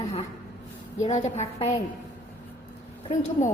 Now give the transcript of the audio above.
นะคะ เดี๋ยวเราจะพักแป้ง ครึ่งชั่วโมง